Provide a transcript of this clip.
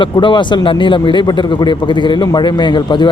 குடவாசல் நன்னிலம் இடைப்பட்டிருக்கக்கூடிய பகுதிகளிலும் மழை மேகங்கள் பதிவாக.